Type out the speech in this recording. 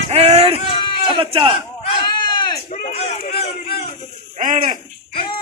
बच्चा।